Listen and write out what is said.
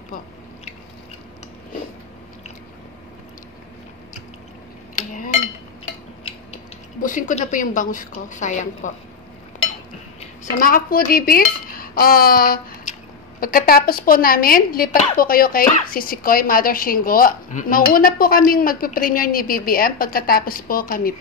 Po. Ayan. Busin ko na po yung bangus ko. Sayang po. Sa mga foodie bees, pagkatapos po namin, lipat po kayo kay Sisikoy Mother Shingo. Mauna po kaming magpe-premiere ni BBM, pagkatapos po kami.